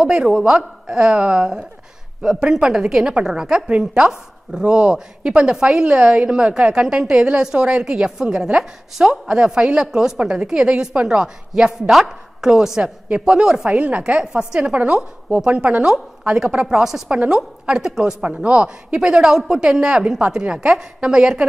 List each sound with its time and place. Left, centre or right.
0.0 s speech: centre